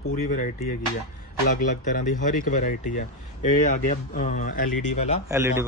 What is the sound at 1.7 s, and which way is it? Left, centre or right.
Speech, left.